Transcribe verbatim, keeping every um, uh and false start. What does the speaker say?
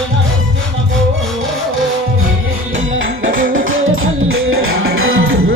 చూసే తల్లి.